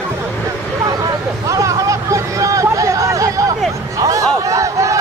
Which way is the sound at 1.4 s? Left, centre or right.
Right.